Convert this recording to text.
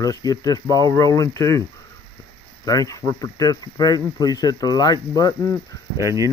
Let's get this ball rolling too. Thanks for participating. Please hit the like button. And you